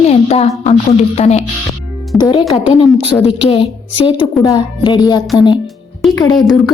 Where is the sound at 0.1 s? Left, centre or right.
Left.